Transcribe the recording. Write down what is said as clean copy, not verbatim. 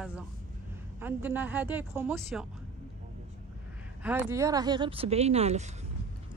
عندنا هذه promotion، هذه راهي غير ب70,000.